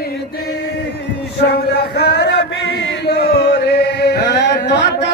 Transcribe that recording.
دی شمله خرابیلو রে।